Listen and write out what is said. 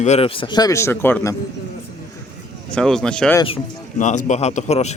Виявився ще більш рекордним. Це означає, що у нас багато хороших.